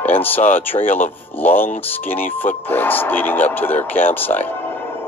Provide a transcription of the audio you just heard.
And saw a trail of long, skinny footprints leading up to their campsite.